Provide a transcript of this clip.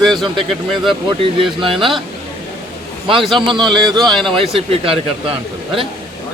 Telugu Desam ticket మీద పోటీ చేసిన ఆయన మాకు సంబంధం లేదు, ఆయన వైసీపీ కార్యకర్త అంటారు. అరే,